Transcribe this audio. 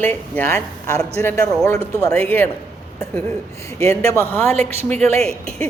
ഞാൻ അർജുനന്റെ റോളെടുത്ത് പറയുകയാണ്, എന്റെ മഹാലക്ഷ്മികളെ.